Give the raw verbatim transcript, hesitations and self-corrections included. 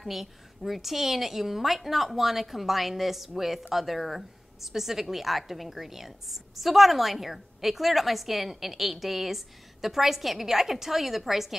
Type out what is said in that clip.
Acne routine, you might not want to combine this with other specifically active ingredients. So bottom line here, it cleared up my skin in eight days. The price can't be beat. I can tell you the price can't